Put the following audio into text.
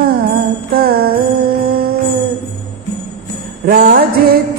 राजे।